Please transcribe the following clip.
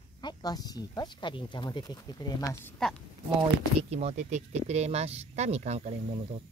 はい、ゴシゴシかりんちゃんも出てきてくれました。もう一匹も出てきてくれました。みかんカレーものど。